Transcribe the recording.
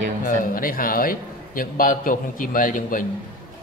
យើងសិន។ អានេះហើយយើងបើកចូលក្នុង Gmail យើងវិញ។